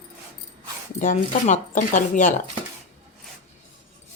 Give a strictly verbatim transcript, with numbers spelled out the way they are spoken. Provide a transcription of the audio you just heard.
ఇదంతా మొత్తం కలిపియాల.